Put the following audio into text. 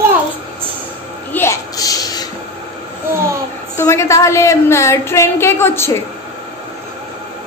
তোমাকে তাহলে ট্রেন কে করছে?